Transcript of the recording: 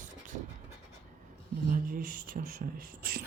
26.